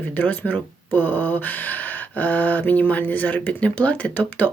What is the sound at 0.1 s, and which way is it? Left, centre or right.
Speech, left.